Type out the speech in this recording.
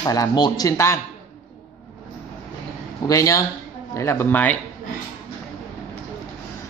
Phải là 1 trên tan. Ok nhá. Đấy là bấm máy.